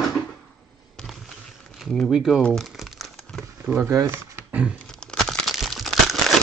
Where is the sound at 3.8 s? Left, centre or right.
Right.